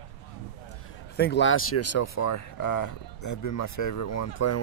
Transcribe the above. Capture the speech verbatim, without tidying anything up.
I think last year so far uh, have been my favorite one. Playing.